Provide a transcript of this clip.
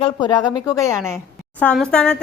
പുരോഗമിക്കുകയാണ്. സംസ്ഥാനത്തെ.